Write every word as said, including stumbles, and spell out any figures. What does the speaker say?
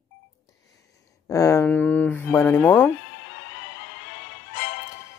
Um, bueno, ni modo.